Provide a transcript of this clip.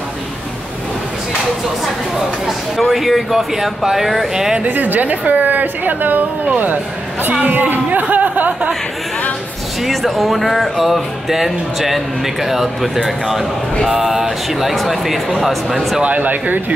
So we're here in Coffee Empire, and this is Jennifer. Say hello. She's the owner of Den Jen Mikael Twitter account. She likes my faithful husband, so I like her too.